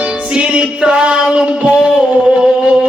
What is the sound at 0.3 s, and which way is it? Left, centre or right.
Music, right.